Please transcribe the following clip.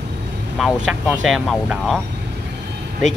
Màu sắc con xe màu đỏ. Đi.